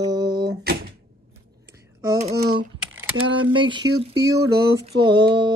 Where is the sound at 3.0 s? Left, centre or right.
Centre.